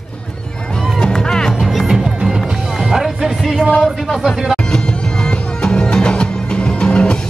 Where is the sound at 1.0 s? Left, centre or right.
Centre.